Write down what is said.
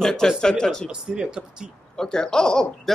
Australia cup of tea. Okay. Oh,